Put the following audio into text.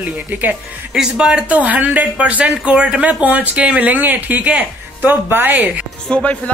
लिए, ठीक है। इस बार तो 100% कोर्ट में पहुंच के ही मिलेंगे, ठीक है। तो बाय। सो भाई।